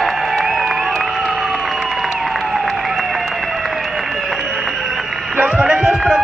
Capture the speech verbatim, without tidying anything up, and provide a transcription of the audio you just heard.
Los colegios.